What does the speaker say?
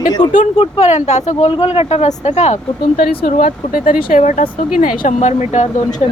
ते कुठून कुठपर्यंत असं गोल गोल गटार असतं का? कुठून तरी सुरुवात, कुठेतरी शेवट असतो की नाही? 100 मीटर, 200.